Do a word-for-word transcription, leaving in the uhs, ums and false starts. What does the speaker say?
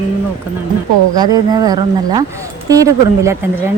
നോക്കുന്നുണ്ട്. പോകാതെ ഇരുന്നത് വേറെ ഒന്നല്ല, തീരെ കുറുമ്പില്ലാത്ത.